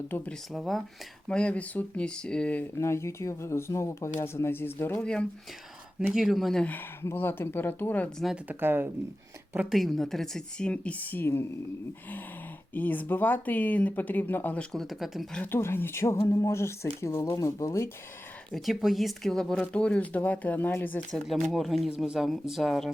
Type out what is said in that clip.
Добрі слова. Моя відсутність на YouTube знову пов'язана зі здоров'ям. Неділю в мене була температура, знаєте, така противна, 37,7. І збивати її не потрібно, але ж коли така температура, нічого не можеш, все тіло ломи, болить. Ті поїздки в лабораторію, здавати аналізи, це для мого організму зараз.